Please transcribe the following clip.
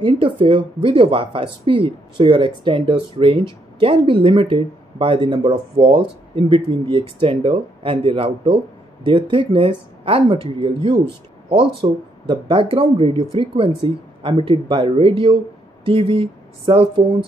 interfere with your Wi-Fi speed. So your extender's range can be limited by the number of walls in between the extender and the router, their thickness and material used. Also, the background radio frequency emitted by radio, TV, cell phones.